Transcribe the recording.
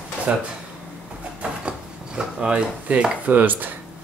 That I take first.